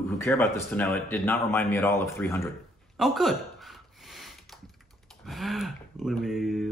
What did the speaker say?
Who care about this to know it did not remind me at all of 300. Oh, good. Let me.